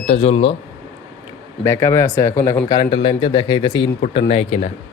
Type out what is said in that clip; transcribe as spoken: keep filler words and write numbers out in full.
এটা জ্বললো, ব্যাকআপে আছে এখন। এখন কারেন্টের লাইন দিয়ে দেখাইতেছি ইনপুটটা নেয় কিনা।